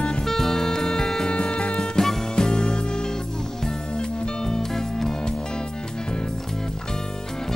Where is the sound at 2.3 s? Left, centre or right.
Left.